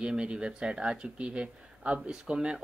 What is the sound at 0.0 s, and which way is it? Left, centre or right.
Speech, centre.